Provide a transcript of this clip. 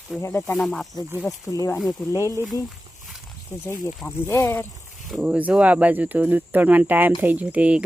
તો હેડતાનામાં આપણે જે વસ્તુ લેવાની હતી લઈ લીધી, તો જઈએ તાન ઘેર. તો જો આ બાજુ તો દૂધ તોડવાનો ટાઈમ થઈ ગયો તે.